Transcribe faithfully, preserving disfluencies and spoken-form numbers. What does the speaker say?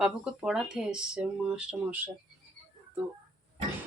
বাবুকে পড়াতে এসছে মাস্টারমশাই। তো।